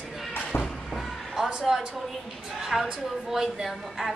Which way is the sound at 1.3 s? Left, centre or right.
Right.